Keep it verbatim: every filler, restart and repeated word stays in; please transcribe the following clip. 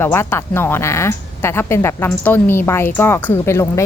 แบบว่าตัดหน่อนะ แต่ถ้าเป็นแบบลำต้นมีใบก็คือไปลงได้